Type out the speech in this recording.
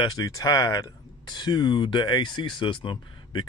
Actually tied to the AC system.